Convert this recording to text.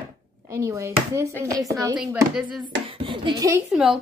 Anyways, this is the cake's melting, but this is the cake's melting.